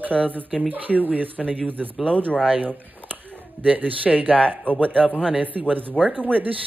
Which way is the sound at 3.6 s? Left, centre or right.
Right.